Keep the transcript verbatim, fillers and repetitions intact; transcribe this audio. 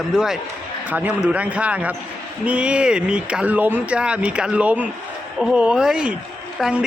มด้วย คราวนี้มาดูด้านข้างครับ นี่มีการล้มจ้า มีการล้ม โอ้โห เฮ้ย แต่ง